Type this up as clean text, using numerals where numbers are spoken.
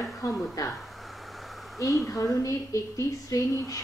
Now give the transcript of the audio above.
ক্ষমতা। এই ধরনের একটি শ্রেণীর।